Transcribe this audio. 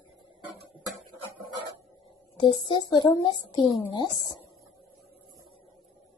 This is little Miss Venus.